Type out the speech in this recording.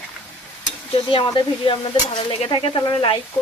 যদি আমাদের ভিডিও আপনাদের ভালো লেগে থাকে তাহলে লাইক।